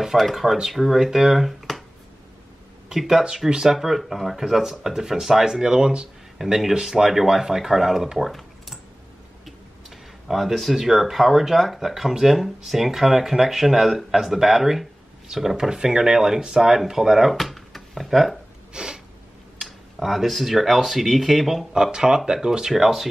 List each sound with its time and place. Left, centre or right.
0.0 s speech: centre
3.0 s speech: centre
3.3 s speech: centre
3.7 s speech: centre
8.2 s computer keyboard: centre
9.8 s a sound: centre
10.8 s speech: centre
17.4 s a sound: centre
18.7 s snort: right
19.6 s speech: centre
21.9 s speech: centre